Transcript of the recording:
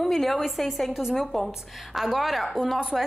1.600.000 pontos. Agora, o nosso